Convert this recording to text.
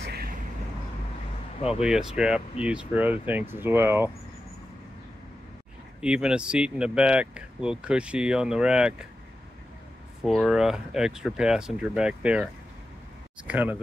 Probably a strap used for other things as well. Even a seat in the back, a little cushy on the rack for extra passenger back there. It's kind of